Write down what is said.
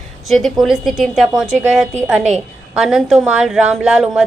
જેથી પોલીસની ટીમ ત્યાં પહોંચી ગઈ હતી અને અનંતોમાલ રામલાલ ઉંમર.